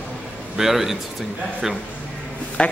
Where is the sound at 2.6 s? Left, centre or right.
Left.